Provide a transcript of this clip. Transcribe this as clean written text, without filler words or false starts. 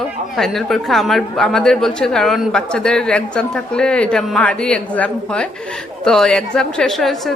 Final পরীক্ষা আমাদের বলছে, কারণ বাচ্চাদের এক্সাম থাকলে এটা মারই এক্সাম হয়। তো এক্সাম শেষ হয়েছে।